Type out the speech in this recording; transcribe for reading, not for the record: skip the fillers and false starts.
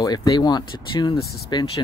If they want to tune the suspension